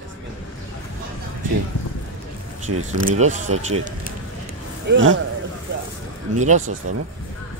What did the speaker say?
Ce? Ce? Se miroase sau ce? Ha? Miroase asta, nu?